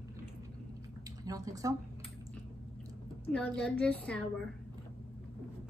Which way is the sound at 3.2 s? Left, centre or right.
Centre.